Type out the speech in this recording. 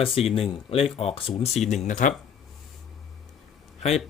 541 เลขออก 041 นะครับ ให้